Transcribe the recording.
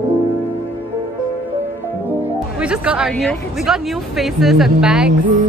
We just got our new, we got new faces and bags.